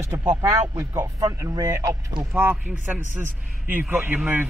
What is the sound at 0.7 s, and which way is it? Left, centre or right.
Speech, right.